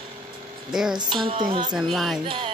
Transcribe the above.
There are some things in life.